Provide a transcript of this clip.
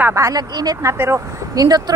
Bahalag init na pero nindot.